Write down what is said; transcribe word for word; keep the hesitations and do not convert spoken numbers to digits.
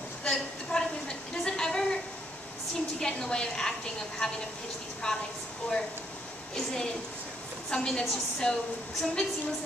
The, the product placement, does it ever seem to get in the way of acting, of having to pitch these products, or is it something that's just so, some of it's seamless?